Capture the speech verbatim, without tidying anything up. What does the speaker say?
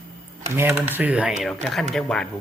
แม่เพิ่นซื้อให้ดอกจะขั้นจักบาท